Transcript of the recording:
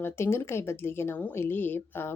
ತೆಂಗಿನಕಾಯಿ ಬದಲಿಗೆ ನಾವು ಇಲ್ಲಿ.